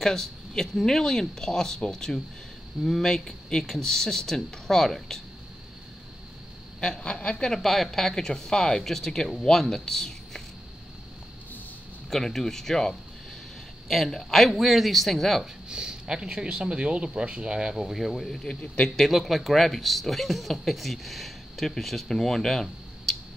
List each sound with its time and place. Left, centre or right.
0.0 s speech: centre
7.0 s a woman's voice: left
7.4 s speech: centre
12.1 s speech: centre
15.7 s speech: centre
18.9 s speech: centre